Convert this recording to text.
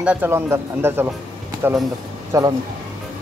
अंदर चलो, अंदर अंदर चलो, चलो अंदर, चलो अंदर।